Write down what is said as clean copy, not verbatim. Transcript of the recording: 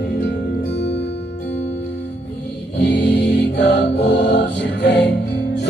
Ngi i ka pop shyrkhei.